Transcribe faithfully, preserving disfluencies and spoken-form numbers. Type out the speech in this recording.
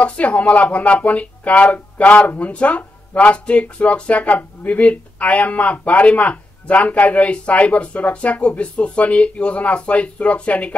हमला भन्दा पनि कारगर हुन्छ। राष्ट्रिय सुरक्षाका विविध आयाममा बारेमा जानकारी रही साइबर सुरक्षाको विश्वसनीय योजना सहित सुरक्षा।